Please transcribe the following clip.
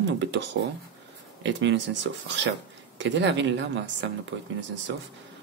בתוכו את מינוס אינסוף. עכשיו, כדי להבין למה שמנו פה את מינוס אינסוף,